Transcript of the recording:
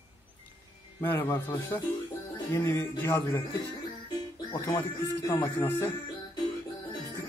Merhaba arkadaşlar. Yeni bir cihaz ürettik. Otomatik püskürtme makinesi. Püskürtme.